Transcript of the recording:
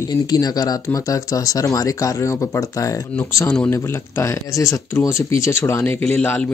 इनकी नकारात्मकता का असर हमारे कार्यों पर पड़ता है और नुकसान होने पर लगता है। ऐसे शत्रुओं से पीछे छुड़ाने के लिए लाल।